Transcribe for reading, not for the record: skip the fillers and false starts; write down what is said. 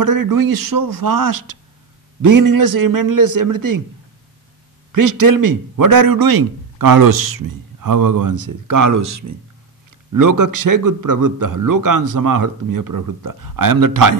What are you doing is so vast, beginningless, endless, everything. Please tell me, what are you doing? Kalosmi. How Bhagavan says, Kalosmi. Loka kshayakut pravritta, lokan samahartum ya pravritta. I am the time.